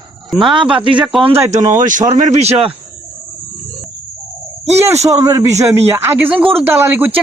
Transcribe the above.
না বাতিজা, কন যাইতো না, ওই শর্মের বিষয়। ইয়ের শরমের বিষয় মিয়া, আগে যে গরুর দালালি করছেন।